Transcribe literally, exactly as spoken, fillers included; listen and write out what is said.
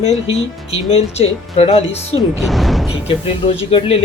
ही ईमेलचे प्रणाली सुरू केली. एक एप्रिल रोजी घडलेले.